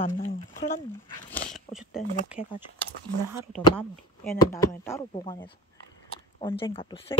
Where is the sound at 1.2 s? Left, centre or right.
Centre.